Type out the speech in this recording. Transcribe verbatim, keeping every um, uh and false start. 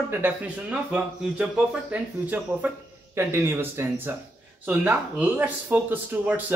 The definition of uh, future perfect and future perfect continuous tense. So now let's focus towards.